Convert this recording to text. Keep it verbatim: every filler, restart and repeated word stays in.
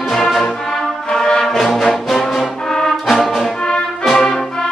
(no speech)